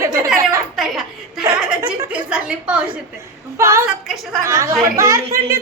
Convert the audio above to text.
अरे वाटतंय का? त्याला चिंते चालली, पाऊस येते, पावसात कसे जाणार? अगं, बाहेर थंडी.